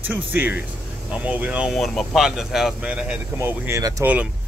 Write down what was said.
Too serious. I'm over here on one of my partner's house, man. I had to come over here and I told him